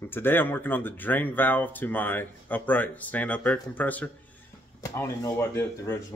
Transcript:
And today I'm working on the drain valve to my upright stand-up air compressor. I don't even know what I did with the original.